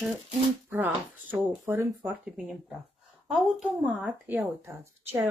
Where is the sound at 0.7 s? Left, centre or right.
Right.